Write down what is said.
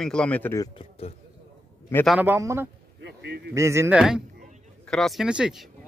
Ming kilometr yurib turibdi. Metani bormi buni? Yo'q, benzin. Benzinda, ang? Kraskini chek.